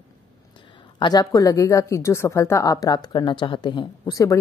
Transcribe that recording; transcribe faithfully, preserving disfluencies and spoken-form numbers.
आज आपको लगेगा कि जो सफलता आप प्राप्त करना चाहते हैं उसे बड़ी